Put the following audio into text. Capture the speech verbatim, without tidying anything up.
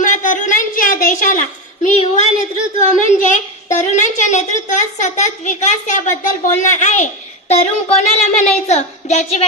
तरुणांच्या देशाला. मी युवा नेतृत्व म्हणजे तरुणांच्या नेतृत्वात सतत विकास याबद्दल बोलणार आहे. तरुण कोणाला म्हणायचं? ज्याची.